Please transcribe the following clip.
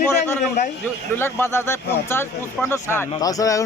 2 লাখ বাজার যায় 50, 55, 60। তাছাড়া এখন।